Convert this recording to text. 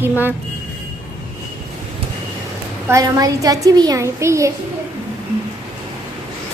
की माँ और हमारी चाची भी यहाँ पे ही है।